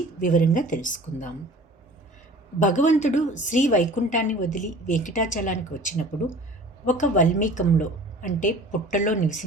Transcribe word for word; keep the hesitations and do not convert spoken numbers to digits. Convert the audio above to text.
వివరంగా తెలుసుకుందాం. భగవంతుడు శ్రీ వైకుంఠాన్ని వదిలి వెంకటాచలానికి వచ్చినప్పుడు ఒక వల్మీకంలో, అంటే పుట్టలో నివసించారు.